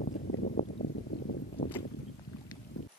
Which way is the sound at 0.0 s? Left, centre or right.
Left.